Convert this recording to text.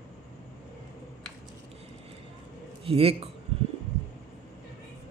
एक।